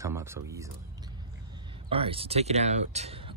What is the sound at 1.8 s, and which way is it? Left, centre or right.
Speech, centre.